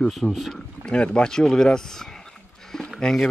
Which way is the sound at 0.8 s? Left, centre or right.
Centre.